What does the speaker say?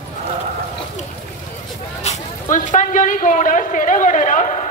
Pushpanjali Gaud, ଶେରଗଡ଼ର।